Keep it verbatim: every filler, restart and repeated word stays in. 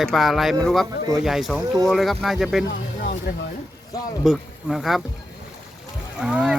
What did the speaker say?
ปลาอะไรไม่รู้ครับ ตัวใหญ่สองตัวเลยครับ น่าจะเป็น บึกนะครับ อ่า